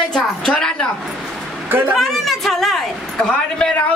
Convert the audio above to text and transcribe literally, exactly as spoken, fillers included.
छा छोड़ा ना। घर में छलै। घर में रहो।